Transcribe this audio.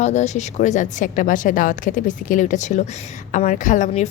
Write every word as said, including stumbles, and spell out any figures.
খাওয়া দাওয়া শেষ করে যাচ্ছে একটা বাসায় দাওয়াত খেতে। বেসিক্যালি ওটা ছিল আমার খালামণির।